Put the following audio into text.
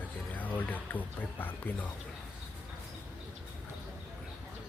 จะได้เอาเลขธูปไปฝากพี่น้องครับ